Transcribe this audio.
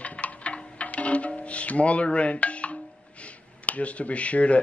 Smaller wrench, just to be sure that